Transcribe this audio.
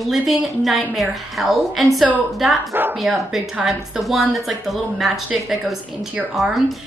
Living nightmare hell. And so that f***ed me up big time. It's the one that's like the little matchstick that goes into your arm.